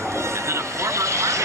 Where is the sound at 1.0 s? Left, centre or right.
Right.